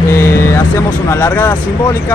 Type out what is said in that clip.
Hacemos una largada simbólica.